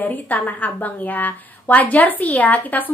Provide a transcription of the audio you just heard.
Dari Tanah Abang ya. Wajar sih ya, kita semua.